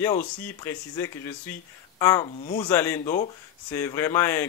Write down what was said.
J'ai aussi précisé que je suis un Muzalendo. C'est vraiment un